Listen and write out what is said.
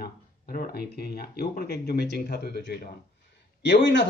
બરાબર, અહીંથી અહીંયા, એવું પણ કંઈક જો મેચિંગ થતું હોય તો જોઈ લેવાનું. એવું ન.